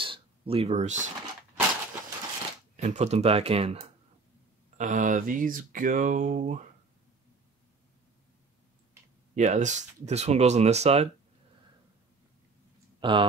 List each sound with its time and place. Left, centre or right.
0.0 s a sound: right
2.7 s speech: right
9.3 s speech: right
13.0 s speech: centre